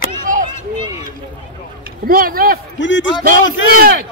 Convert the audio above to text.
Come on, ref. We need this ball flag.